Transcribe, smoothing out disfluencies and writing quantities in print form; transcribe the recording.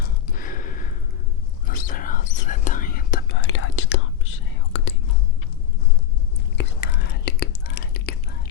Nasıl rahatsız eden ya da böyle acıtan bir şey yok, değil mi? Güzel, güzel, güzel.